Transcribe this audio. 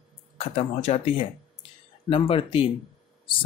ख़त्म हो जाती है। नंबर 3।